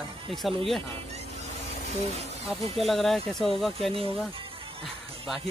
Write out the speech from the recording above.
एक साल हो गया। हाँ। तो आपको क्या लग रहा है, कैसा होगा क्या नहीं होगा? बाकी।